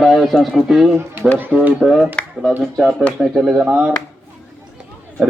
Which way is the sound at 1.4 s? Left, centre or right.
Right.